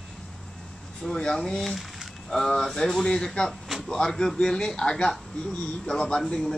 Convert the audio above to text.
So yang ni saya boleh cakap untuk harga bale ni agak tinggi kalau banding.